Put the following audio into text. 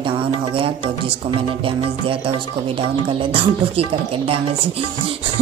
Down हो गया। तो जिसको मैंने डैमेज दिया था उसको भी डाउन कर लेता हूँ टोकी करके डैमेज।